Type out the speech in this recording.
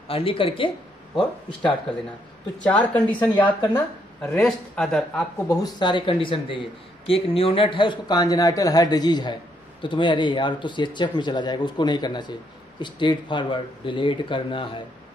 Early करके और start कर देना। तो चार कंडीशन याद करना, रेस्ट अदर आपको बहुत सारे कंडीशन देंगे कि एक नियोनेट है, उसको congenital heart disease है, तो तुम्हें अरे यार तो CHF में चला जाएगा, उसको नहीं करना चाहिए। Straight forward delayed करना है।